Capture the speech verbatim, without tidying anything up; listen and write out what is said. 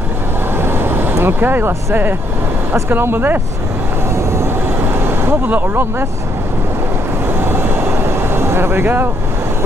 Okay, let's uh, let's get on with this. Lovely little run this. There we go.